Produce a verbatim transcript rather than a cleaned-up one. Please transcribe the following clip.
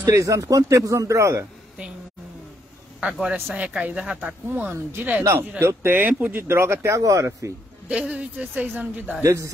Três anos, quanto tempo usando droga? Tem. Agora essa recaída já tá com um ano, direto. direto. Não, Teu tempo de droga até agora, filho. Desde os dezesseis anos de idade. Desde os